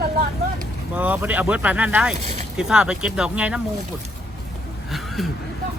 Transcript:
บ่ได้เอาเบิดปานนั่นได้ที่ฟ้าไปเก็บดอกไงน้ำหมูพุ่น